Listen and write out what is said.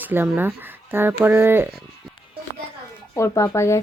না। তারপরে ওর পাপা।